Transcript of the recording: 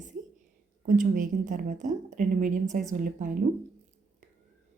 కొంచెం వేగిన తర్వాత 2 మీడియం సైజ్ ఉల్లిపాయలు.